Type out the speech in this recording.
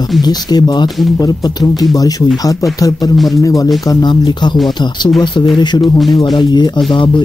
जिसके बाद उन पर पत्थरों की बारिश हुई। हर पत्थर पर मरने वाले का नाम लिखा हुआ था। सुबह सवेरे शुरू होने वाला ये अजाब।